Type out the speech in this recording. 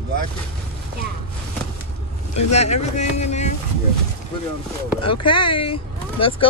You like it? Yeah. Is that everything in there? Yeah. Put it on the floor, baby. Okay. Let's go.